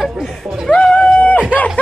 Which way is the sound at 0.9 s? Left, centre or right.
Left.